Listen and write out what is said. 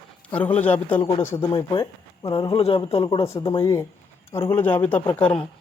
అర్హుల జాబితాలు కూడా సిద్ధమైపోయాయి. మరి అర్హుల జాబితాలు కూడా సిద్ధమయ్యి అర్హుల జాబితా ప్రకారం.